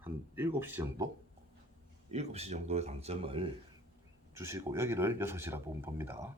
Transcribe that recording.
한 7시 정도? 7시 정도의 당점을 주시고 여기를 6시라 봅니다.